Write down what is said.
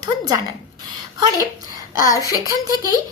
জানান। ফলে সেখান থেকেই।